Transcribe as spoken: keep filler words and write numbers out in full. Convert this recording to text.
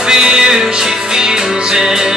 Fear she feels.